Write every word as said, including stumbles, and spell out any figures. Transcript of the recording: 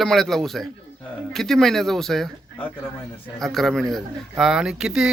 मळ्यातला ऊस आहे. किती महिन्याचा ऊस आहे? अकरा महिने. अकरा महिने झाले. आणि किती?